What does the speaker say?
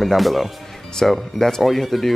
Down below. So that's all you have to do.